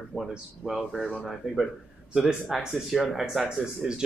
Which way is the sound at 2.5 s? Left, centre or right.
Centre.